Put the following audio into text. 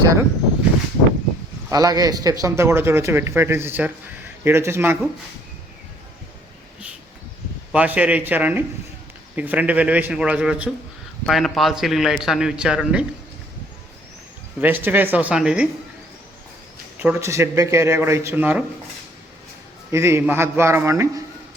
ఇచ్చారు. అలాగే స్టెప్స్ అంతా కూడా చూడొచ్చు, వెట్టిఫైడ్ టైల్స్ ఇచ్చారు. ఇక్కడ వచ్చేసి మనకు వాష్ ఏరియా ఇచ్చారండి. మీకు ఫ్రంట్ ఎలివేషన్ కూడా చూడొచ్చు. పైన fall ceiling lights అన్నీ ఇచ్చారండి. West face house అండి ఇది. చూడొచ్చు, set back area కూడా ఇచ్చున్నారు. ఇది మహద్వారం అండి.